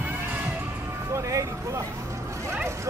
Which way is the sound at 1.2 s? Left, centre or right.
Right.